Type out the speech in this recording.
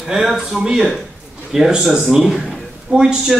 Her zu mir. Pierwsze z nich: pójdźcie.